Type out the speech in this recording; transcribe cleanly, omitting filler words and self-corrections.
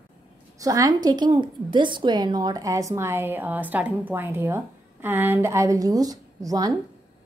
So I am taking this square knot as my starting point here, and I will use 1,